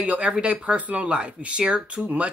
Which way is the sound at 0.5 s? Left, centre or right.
Right.